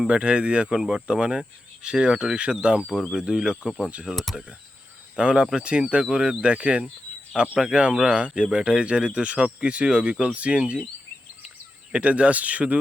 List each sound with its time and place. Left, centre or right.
0.1 s speech: right
3.7 s speech: centre
5.1 s speech: right
11.9 s speech: right